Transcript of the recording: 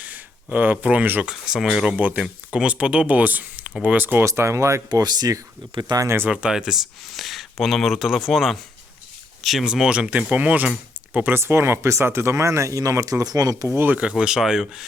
Проміжок самої роботи. Кому сподобалось, обов'язково ставимо лайк. По всіх питаннях звертайтесь по номеру телефона. Чим зможемо, тим поможемо. По прес-формах писати до мене, і номер телефону по вуликах лишаю.